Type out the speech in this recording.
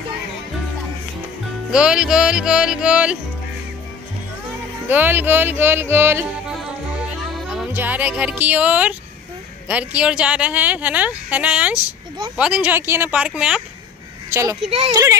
गोल गोल गोल गोल गोल गोल गोल गोल। अब हम जा रहे हैं घर की ओर, घर की ओर जा रहे हैं, है ना, है ना आयांश? बहुत एंजॉय किए ना पार्क में आप। चलो चलो।